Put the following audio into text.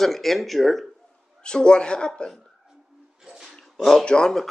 Injured, so what happened? Well, John